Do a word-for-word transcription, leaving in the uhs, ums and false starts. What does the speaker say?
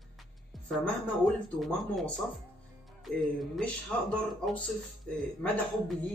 فمهما قلت ومهما وصفت مش هقدر اوصف مدى حبي ليك.